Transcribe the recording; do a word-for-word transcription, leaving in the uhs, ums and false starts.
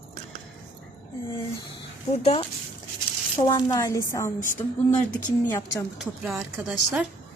Ee, burada soğan lalesi almıştım. Bunları dikimini yapacağım bu toprağa arkadaşlar.